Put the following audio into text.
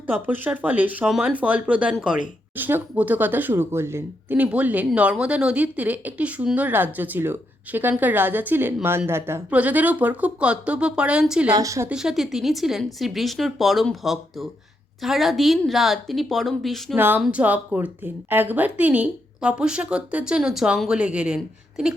তপস্যার ফলে সমান ফল প্রদান করে। কৃষ্ণ বোধকথা শুরু করলেন। তিনি বললেন, নর্মদা নদীর তীরে একটি সুন্দর রাজ্য ছিল। সেখানকার রাজা ছিলেন মান্ধাতা। প্রজাদের উপর খুব কর্তব্যপরায়ণ ছিলেন। তার সাথে সাথে তিনি ছিলেন শ্রী বিষ্ণুর পরম ভক্ত। সারা দিন রাত তিনি পরম বিষ্ণু নাম জপ করতেন। একবার তিনি তপস্যা করতে জন্য জঙ্গলে গেলেন। তিনি